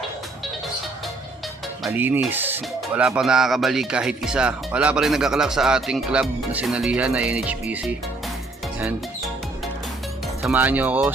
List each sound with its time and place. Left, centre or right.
1.8 s speech: centre
8.8 s music: centre
10.4 s speech: centre